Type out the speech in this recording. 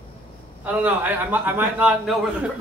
I don't know. I might not know where the.